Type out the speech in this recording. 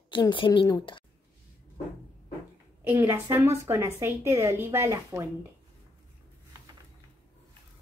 15 minutos. Engrasamos con aceite de oliva la fuente.